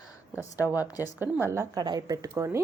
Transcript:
ఇంకా stove off చేసుకొని మళ్ళీ కడాయి పెట్టుకొని.